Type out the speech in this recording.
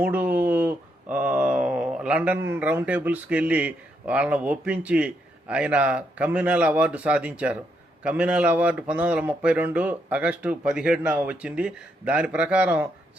3 London round టేబుల్స్కి వెళ్ళి వాళ్ళని ఒప్పించి ఆయన కమ్యూనల్ అవార్డు సాధించారు. Communal award 1932 August 17న వచ్చింది. దాని ప్రకారం